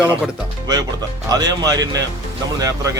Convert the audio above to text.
ഉപയോഗപ്പെടുത്താം. അതേമാതിരി തന്നെ നമ്മൾ നേരത്തെ.